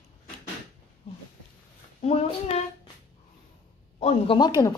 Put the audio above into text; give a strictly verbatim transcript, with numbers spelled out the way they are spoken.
어머, 여기 있네. 어, 누가 맡겨놓고.